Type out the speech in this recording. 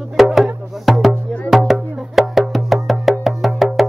Отдыхает.